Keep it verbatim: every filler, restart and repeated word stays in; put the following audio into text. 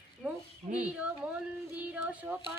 মুক্তির মন্দির সোপান।